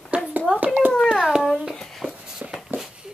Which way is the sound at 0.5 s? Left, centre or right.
Right.